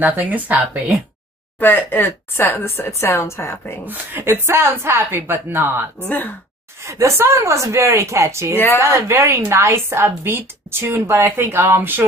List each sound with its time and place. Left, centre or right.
0.0 s speech: right
1.6 s a woman's voice: left
3.8 s speech: right
6.0 s speech: left
6.8 s speech: right